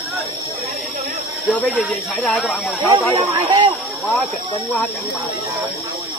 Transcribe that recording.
Chưa biết gì gì xảy ra các bạn, 16 tới các bạn. Quá kịch tính, quá hấp dẫn các bạn.